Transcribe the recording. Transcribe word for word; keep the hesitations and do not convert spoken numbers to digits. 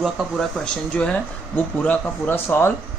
का पूरा क्वेश्चन जो है वो पूरा का पूरा सॉल्व।